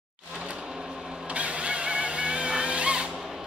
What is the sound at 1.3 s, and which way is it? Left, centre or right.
Vehicle, right.